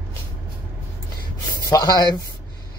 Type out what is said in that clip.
5.